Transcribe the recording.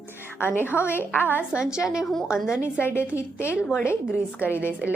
અને હવે આ સંચાને હું અંદરની સાઈડેથી તેલ વડે ગ્રીસ કરી દઈશ, એટલે.